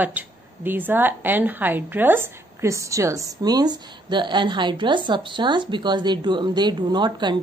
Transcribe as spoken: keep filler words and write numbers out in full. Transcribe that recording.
But these are anhydrous crystals, means the anhydrous substance, because they do they do not contain.